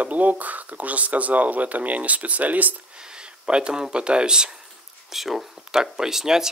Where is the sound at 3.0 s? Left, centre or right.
Right.